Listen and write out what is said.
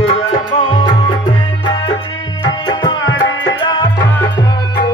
(no speech)